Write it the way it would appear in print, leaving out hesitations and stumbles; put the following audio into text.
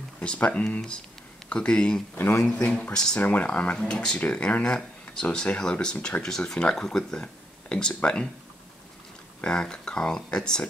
There's buttons. Click the annoying thing, press the center one, it automatically kicks you to the internet. So say hello to some chargers if you're not quick with the exit button. Back, call, etc.